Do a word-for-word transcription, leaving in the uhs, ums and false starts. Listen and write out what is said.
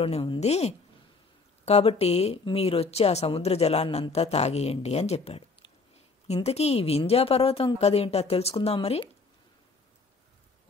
ఉంది, కాబట్టి మీరు వచ్చి ఆ సముద్ర జలాన్నంతా తాగేయండి అని చెప్పాడు. ఇంతకీ ఈ వింధ్యా పర్వతం కదేంటో తెలుసుకుందాం మరి.